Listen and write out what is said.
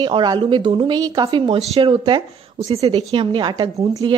और आलू में दोनों में ही काफ़ी मॉइस्चर होता है, उसी से देखिए हमने आटा गूंद लिया।